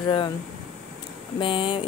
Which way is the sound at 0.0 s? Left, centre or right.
Centre.